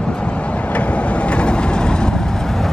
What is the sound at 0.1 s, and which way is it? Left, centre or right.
Vehicle, left.